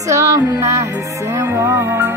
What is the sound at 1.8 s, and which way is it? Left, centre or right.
Music, right.